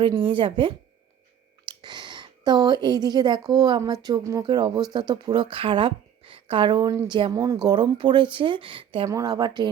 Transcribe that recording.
নিয়ে যাবে। তো এইদিকে দেখো আমার চোখ মুখের অবস্থা তো পুরো খারাপ, কারণ যেমন গরম পড়েছে তেমন আবার ট্রেন।